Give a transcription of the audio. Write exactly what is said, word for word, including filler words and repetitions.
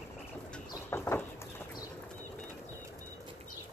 (no speech)